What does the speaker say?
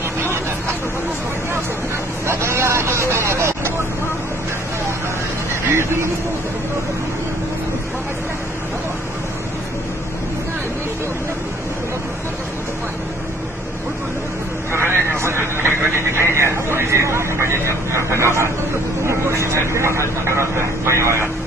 К сожалению, вынуждены прекратить учения в связи с падением вертолета. Начинается спасательная операция боевая.